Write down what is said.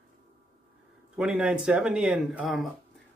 2970, and